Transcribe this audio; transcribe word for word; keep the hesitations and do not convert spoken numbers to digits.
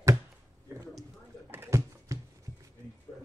If you're behind on your mortgage and you